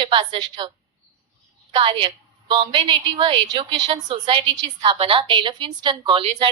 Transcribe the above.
1865. कार्य. Bombay native education सोसायटीची स्थापना, Elphinstone college.